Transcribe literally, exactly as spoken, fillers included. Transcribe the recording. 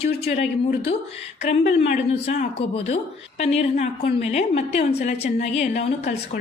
ಚೂರು ಚೂರಾಗಿ ಮುರಿದು ಕ್ರಂಬಲ್ ಮಾಡೋದು ಸಹ ಹಾಕೋಬೋದು. ಪನ್ನೀರನ್ನು ಹಾಕ್ಕೊಂಡ್ಮೇಲೆ ಮತ್ತೆ ಒಂದ್ಸಲ ಚೆನ್ನಾಗಿ ಎಲ್ಲವನ್ನು ಕಲಿಸ್ಕೊಳ್ಳಿ.